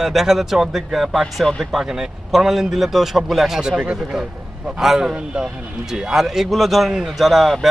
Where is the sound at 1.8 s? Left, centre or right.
Centre.